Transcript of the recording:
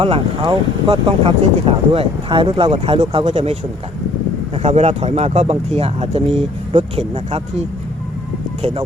หลังเขาก็ต้องทับเส้นสีขาวด้วย ท้ายรถเรากับท้ายรถเขาก็จะไม่ชนกัน นะครับ เวลาถอยมาก็บางทีอาจจะมีรถเข็นนะครับที่ เข็นออก